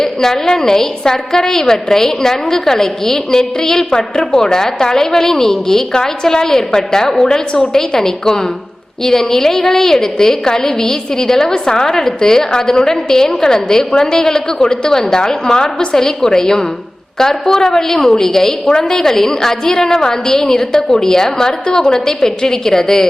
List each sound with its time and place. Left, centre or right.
0.0 s a woman's voice: centre